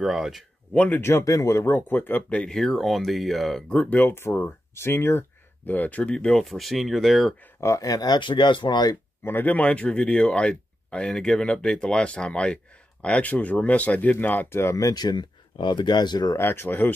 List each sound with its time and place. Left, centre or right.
0.0 s speech: centre
0.7 s speech: left
1.2 s speech: left
1.7 s speech: left
2.5 s speech: centre
3.6 s speech: centre
3.9 s speech: left
5.7 s speech: left
6.4 s speech: centre
7.6 s speech: left
9.2 s speech: left
14.6 s speech: left
14.9 s speech: left
16.3 s speech: left